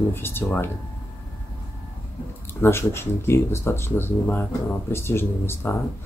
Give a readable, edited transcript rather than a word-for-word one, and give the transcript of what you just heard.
Фестивале. Наши ученики достаточно занимают престижные места.